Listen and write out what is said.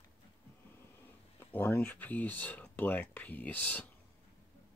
Orange piece, black piece.